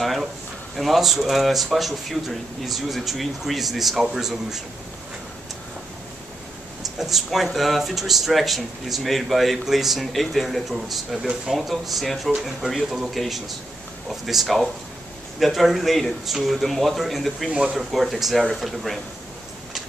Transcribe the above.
And also a spatial filter is used to increase the scalp resolution. At this point, feature extraction is made by placing 8 electrodes at the frontal, central, and parietal locations of the scalp that are related to the motor and the premotor cortex area for the brain.